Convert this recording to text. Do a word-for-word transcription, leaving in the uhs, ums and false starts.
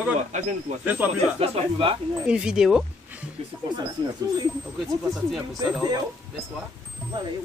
Agenouille-toi. Baisse-toi plus bas. Baisse-toi plus bas. Une vidéo. Que c'est pour sentir un peu. Ok, tu peux sentir un peu ça là. Baisse-toi.